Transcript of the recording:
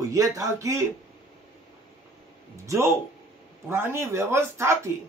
ये था कि जो पुरानी व्यवस्था थी।